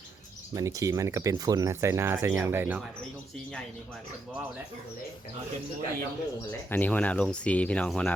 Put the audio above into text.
มันขี้มันก็เป็นฝุ่นใส่นาใส่หยังได้เนาะ มีโฮงสีใหญ่นี่ ห้วย เพิ่นบ่เว้าแล้ว เอาจนหมูอิ่ม อันนี้หัวหน้าโรงสีพี่น้อง หัวหน้า